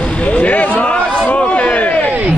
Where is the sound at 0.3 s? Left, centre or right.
Left.